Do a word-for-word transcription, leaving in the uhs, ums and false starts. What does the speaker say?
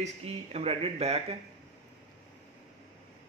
इसकी embroidered back है।